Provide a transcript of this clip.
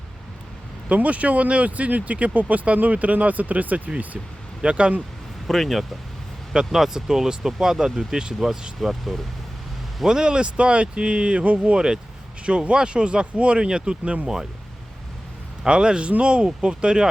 Тому що вони оцінюють тільки по постанові 1338, яка прийнята 15 листопада 2024 року. Вони листають і говорять, що вашого захворювання тут немає. Але ж знову повторяю.